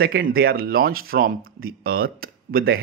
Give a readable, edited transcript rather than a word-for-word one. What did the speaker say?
Second, they are launched from the Earth with the